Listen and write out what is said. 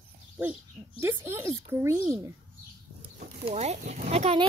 Wait, this ant is green. What? I got an